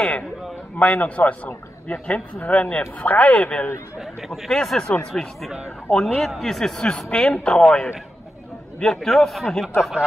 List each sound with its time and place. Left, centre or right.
0.7 s a man's voice: left
4.0 s a man's voice: centre
4.5 s a man's voice: centre
5.9 s a man's voice: centre
7.1 s a man's voice: centre